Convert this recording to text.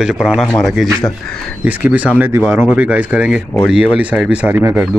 जो पुराना हमारा केजेस था, इसकी भी सामने दीवारों पर भी गाइस करेंगे और ये वाली साइड भी सारी मैं कर दूँ।